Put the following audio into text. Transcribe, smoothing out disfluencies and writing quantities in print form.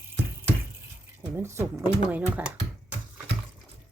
ให้มันส้มห่วยๆ เนาะค่ะ